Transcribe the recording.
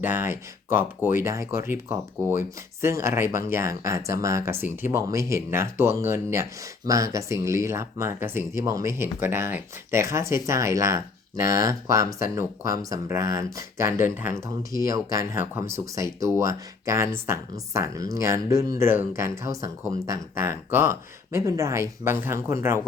ได้ กอบโกยได้ก็รีบกอบโกย ซึ่งอะไรบางอย่างอาจจะมากับสิ่งที่มองไม่เห็นนะ ตัวเงินเนี่ยมากับสิ่งลี้ลับมากับสิ่งที่มองไม่เห็นก็ได้ แต่ค่าใช้จ่ายล่ะนะ ความสนุกความสำราญ การเดินทางท่องเที่ยว การหาความสุขใส่ตัว การสังสรรค์ งานรื่นเริง การเข้าสังคมต่างๆ ก็ไม่เป็นไร บางครั้งคนเรา